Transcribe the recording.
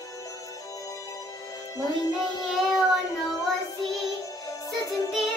Mâine e o nouă zi, să-ți.